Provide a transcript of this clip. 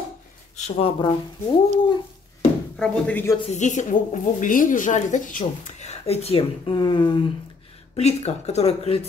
Швабра. О, работа ведется. Здесь в угле лежали, знаете что? Эти, плитка, которая